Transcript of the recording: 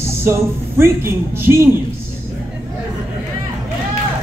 So freaking genius.